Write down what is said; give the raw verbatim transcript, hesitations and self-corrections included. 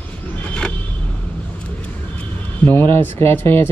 নোংরা স্ক্র্যাচ হয়ে আছে।